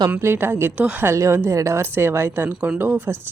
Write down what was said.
Complete ಆಗಿತ್ತು. ಅಲ್ಲಿ ಒಂದು 2 ಅವರ್ ಸೇವ್ ಆಯ್ತು ಅಂದ್ಕೊಂಡು ಫಸ್ಟ್.